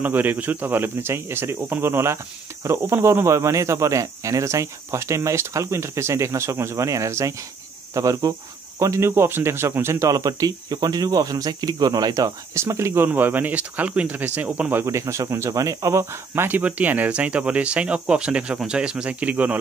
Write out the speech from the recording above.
गइरहेको छु। तपाईहरुले पनि चाहिँ यसरी ओपन गर्नुहोला र ओपन गर्नुभयो भने तपाईहरुले यहाँनिर चाहिँ फर्स्ट टाइममा यस्तो खालको इन्टरफेस चाहिँ देख्न सक्नुहुन्छ भने यहाँनिर चाहिँ तपाईहरुको कन्टिन्यूको अप्सन देख्न सक्नुहुन्छ नि तलपट्टि, यो कन्टिन्यूको अप्सनमा चाहिँ क्लिक गर्नु होला है त। यसमा क्लिक गर्नुभयो भने यस्तो खालको इन्टरफेस चाहिँ ओपन भएको देख्न सक्नुहुन्छ भने अब माथिपट्टि यहाँनिर चाहिँ तपाईहरुले साइन अपको अप्सन देख्न सक्नुहुन्छ, यसमा चाहिँ क्लिक गर्नु होला।